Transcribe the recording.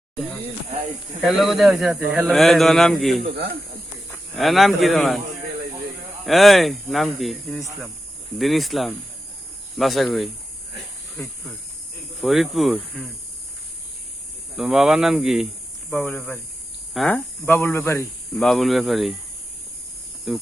Hello দেওয়া হয়েছে রাতে, হ্যালো। এই, তোমার নাম কি? নাম কি তোমার? এই, নাম কি? দিন ইসলাম। দিন ইসলাম। বাসা কই? ফরিদপুর। ফরিদপুর। তোমার বাবার নাম কি? বাবুল ব্যাপারী। হ্যাঁ? বাবুল ব্যাপারী। বাবুল ব্যাপারী। তুমি।